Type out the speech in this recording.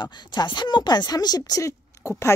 자, 삽목판 37 곱하기.